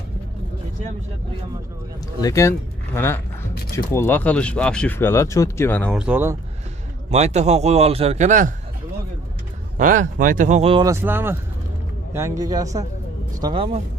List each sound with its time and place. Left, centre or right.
2.2 s speech: centre
7.1 s a man's voice: right
9.8 s speech: right
10.9 s a man's voice: centre